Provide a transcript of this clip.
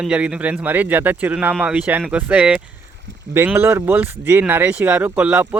జరిగింది ఫ్రెండ్స్. మరి జత చిరునామా విషయానికి వస్తే బెంగళూరు బుల్స్ జి నరేష్ గారు, కొల్లాపూర్.